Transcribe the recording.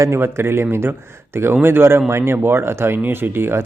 વાત કરી લઈએ મિત્રો, તો કે ઉમેદવારોએ માન્ય બોર્ડ અથવા યુનિવર્સિટી.